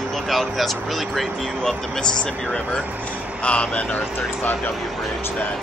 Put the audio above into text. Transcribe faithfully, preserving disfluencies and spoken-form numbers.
You look out, it has a really great view of the Mississippi River um, and our thirty-five W bridge that